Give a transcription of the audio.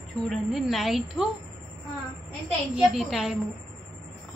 చూడండి నైట్ ఇది టైము.